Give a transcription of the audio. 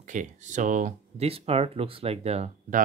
Okay, so this part looks like the